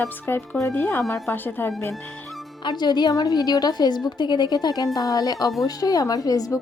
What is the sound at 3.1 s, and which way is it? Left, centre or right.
A woman's voice, left.